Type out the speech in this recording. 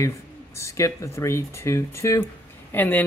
We've skipped the 3, 2, 2, and then